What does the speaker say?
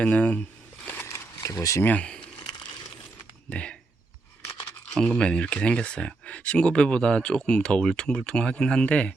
는 이렇게 보시면 네, 황금배는 이렇게 생겼어요. 신고배보다 조금 더 울퉁불퉁하긴 한데.